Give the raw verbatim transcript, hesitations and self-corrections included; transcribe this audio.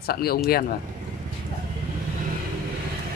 Sẵn cái ống ghen vào.